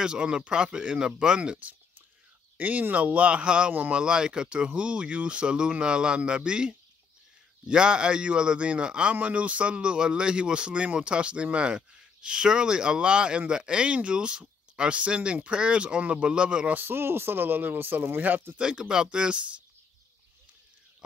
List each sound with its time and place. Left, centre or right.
0.0 s a man's voice: centre
16.7 s speech: right
18.6 s a man's voice: centre